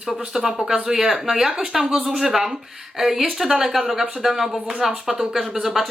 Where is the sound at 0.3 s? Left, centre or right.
Centre.